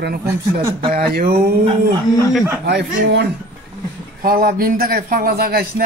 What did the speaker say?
खमसिलाजोब्बाय। आयौ आइफन फाग्ला, बेनि थाखाय फाग्ला जागासिनो।